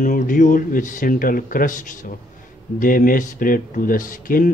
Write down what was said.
Nodule with central crusts. They may spread to the skin.